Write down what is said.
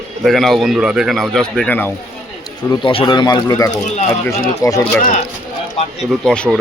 দেখে নাও বন্ধুরা, দেখে নাও, জাস্ট দেখে নাও। শুধু তসরের মালগুলো দেখো আজকে, শুধু তসর দেখো, শুধু তসর।